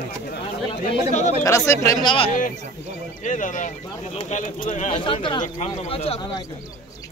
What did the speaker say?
जरासं फ्रेम लावा.